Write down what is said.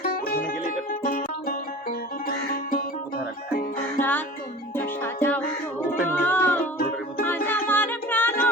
ওখানে গেলে এটা কোথায় রাখবে? তোমরা কুঞ্জ সাজাও গো। ওপেন আজ আমার প্রাণ।